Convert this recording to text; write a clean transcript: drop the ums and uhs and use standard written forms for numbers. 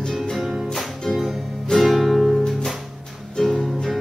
(no speech)